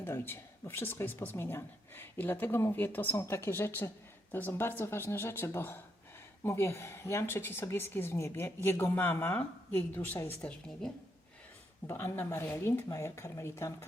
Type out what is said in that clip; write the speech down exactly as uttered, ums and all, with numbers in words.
Dojdzie, bo wszystko jest pozmieniane. I dlatego mówię, to są takie rzeczy, to są bardzo ważne rzeczy, bo mówię, Jan trzeci Sobieski jest w niebie, jego mama, jej dusza jest też w niebie, bo Anna Maria Lindmeier, karmelitanka,